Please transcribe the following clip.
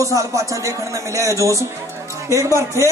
साल पाछे देखण ने मिले है जोश। एक बार फिर।